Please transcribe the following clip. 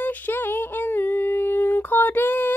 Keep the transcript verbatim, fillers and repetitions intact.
شيء قدير.